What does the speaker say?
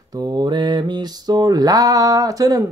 도레미솔라. 저는